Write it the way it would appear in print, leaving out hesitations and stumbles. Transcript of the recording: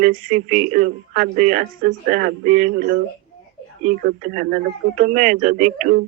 CP হাত দিয়ে আস্তে আস্তে হাত দিয়ে হলো ই করতে হয়, নাহলে প্রথমে যদি একটু।